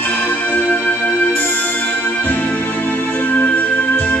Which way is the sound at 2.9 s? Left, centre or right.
Left.